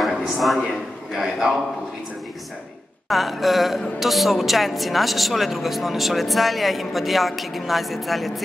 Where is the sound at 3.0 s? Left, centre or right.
Centre.